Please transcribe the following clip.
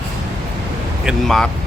เอ็นมาร์ท